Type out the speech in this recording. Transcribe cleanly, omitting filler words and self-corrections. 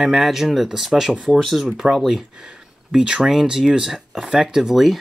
I imagine that the Special Forces would probably be trained to use effectively.